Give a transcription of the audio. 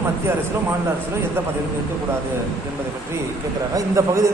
மத்திய அரசிலோ மாநில அரசிலோ எந்த பதவியிலும் இருக்கக்கூடாது என்பதை பற்றி கேட்குறாங்க. இந்த பகுதி.